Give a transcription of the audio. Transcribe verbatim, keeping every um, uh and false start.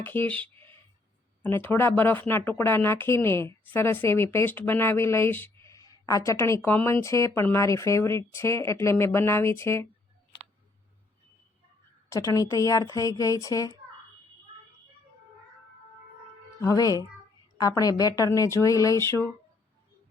નાખીશ અને થોડા બરફના ટુકડા નાખીને સરસ એવી પેસ્ટ બનાવી લઈશ. આ ચટણી કોમન છે, પણ મારી ફેવરિટ છે એટલે મેં બનાવી છે. ચટણી તૈયાર થઈ ગઈ છે. હવે આપણે બેટરને જોઈ લઈશું.